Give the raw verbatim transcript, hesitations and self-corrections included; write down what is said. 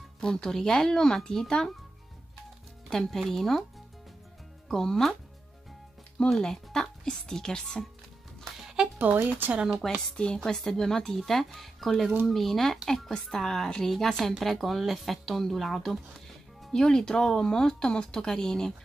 Punto righello, matita, temperino, gomma, molletta e stickers. E poi c'erano questi, queste due matite con le gommine e questa riga sempre con l'effetto ondulato. Io li trovo molto molto carini.